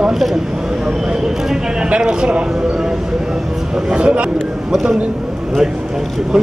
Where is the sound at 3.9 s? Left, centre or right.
Right.